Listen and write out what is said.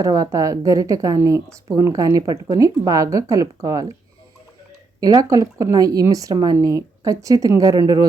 తర్వాత గరిటె కానీ స్పూన్ కానీ పట్టుకొని బాగా కలుపుకోవాలి. ఇలా కలుపుకున్న ఈ మిశ్రమాన్ని ఖచ్చితంగా 2 రోజులు.